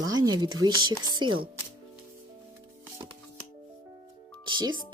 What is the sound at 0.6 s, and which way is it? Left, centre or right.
Speech, centre.